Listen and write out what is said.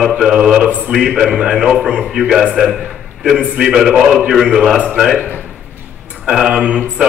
A lot of sleep, and I know from a few guys that didn't sleep at all during the last night. So.